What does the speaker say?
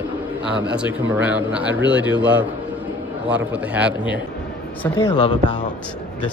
As we come around, and I really do love a lot of what they have in here. Something I love about this